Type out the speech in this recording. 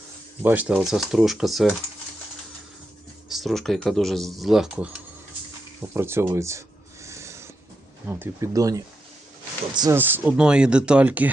Бачите, оця стружка, це стружка, яка дуже легко опрацьовується. От і в піддоні. Оце з одної детальки.